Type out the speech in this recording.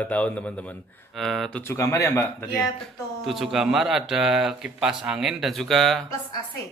Tahun teman-teman. 7 kamar ya Mbak tadi? Iya betul. 7 kamar, ada kipas angin dan juga plus AC.